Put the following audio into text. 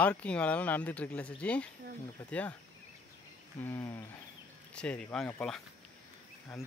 Parking வேலைலாம் நடந்துட்டு இருக்குல்ல சஜி, இங்கே பார்த்தியா? சரி வாங்க போகலாம்.